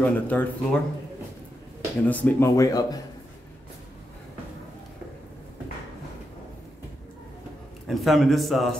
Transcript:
On the third floor. And let's make my way up. And family, this